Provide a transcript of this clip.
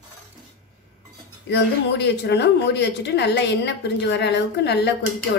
இதை வந்து மூடி வச்சிடணும். மூடி வச்சுட்டு நல்லா எண்ணெய் பிரிஞ்சு வர அளவுக்கு நல்லா கொதிக்க.